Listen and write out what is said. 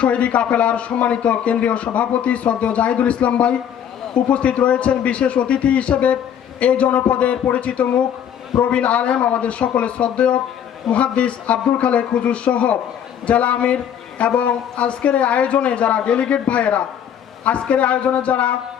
শহীদি কাফেলার সম্মানিত কেন্দ্রীয় সভাপতি শ্রদ্ধেয় জাহিদুল ইসলাম ভাই উপস্থিত রয়েছেন। বিশেষ অতিথি হিসেবে এই জনপদের পরিচিত মুখ প্রবীণ আলেম আমাদের সকলের শ্রদ্ধেয় মুহাদ্দিস আব্দুল খালেক হুজুর সহ জেলা আমির এবং আজকের এই আয়োজনে যারা ডেলিগেট ভাইয়েরা, আজকের এই আয়োজনে যারা